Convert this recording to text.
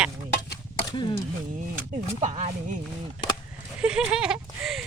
นี่ ถึงป่านี่